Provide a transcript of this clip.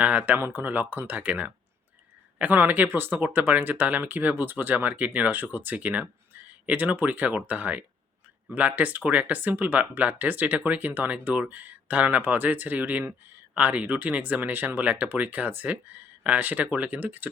তেমন কোনো লক্ষণ থাকে না। এখন অনেকেই প্রশ্ন করতে পারেন যে তাহলে আমি কীভাবে বুঝবো যে আমার কিডনির অসুখ হচ্ছে কিনা? এজন্য পরীক্ষা করতে হয়। ব্লাড টেস্ট করে, একটা simple blood test, এটা করে কিন্তু অনেক দূর ধারণা পাওয়া যায়। এছাড়া ইউরিন আরই রুটিন এক্সামিনেশন বলে একটা পরীক্ষা আছে। সেটা করলে কিন্তু কিছু।